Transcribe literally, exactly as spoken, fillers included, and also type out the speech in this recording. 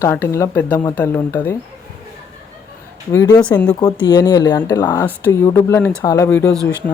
స్టార్టింగ్లో పెద్దమ్మ తల్లి ఉంటుంది. వీడియోస్ ఎందుకో తీయనీయలే. అంటే లాస్ట్ యూట్యూబ్లో నేను చాలా వీడియోస్ చూసిన.